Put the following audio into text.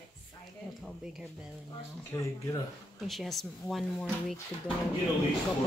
Look how big her belly now. Okay, get a. I think she has one more week to go. Get a leash.